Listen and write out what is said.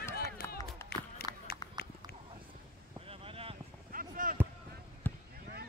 Weiter, weiter.